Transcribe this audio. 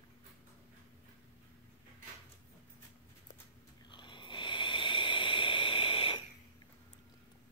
(no speech)